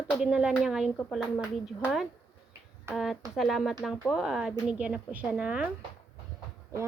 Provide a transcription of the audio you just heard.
Ito dinala niya, ngayon ko palang mabidyohan. At pasalamat lang po, binigyan na po siya ng ayan.